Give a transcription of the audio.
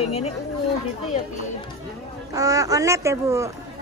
Ini ungu gitu ya, Ki. Oh, onet ya, Bu.